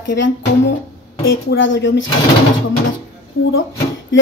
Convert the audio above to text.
Que vean cómo he curado yo mis cacahuas, cómo las curo.